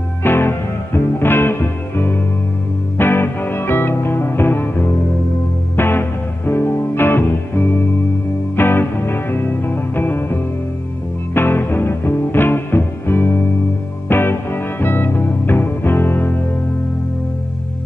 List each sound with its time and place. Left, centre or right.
0.2 s music: left
5.8 s music: left